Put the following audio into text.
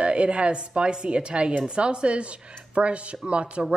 It has spicy Italian sausage, fresh mozzarella.